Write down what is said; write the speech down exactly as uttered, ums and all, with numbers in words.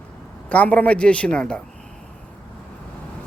Compromise చేసిండంట.